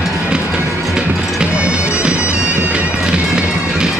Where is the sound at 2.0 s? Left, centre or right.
Centre.